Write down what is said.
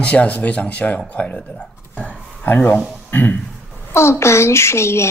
下是非常逍遥快乐的啦。韩荣。木本水源。